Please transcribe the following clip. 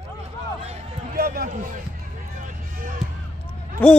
Good job, Marcus.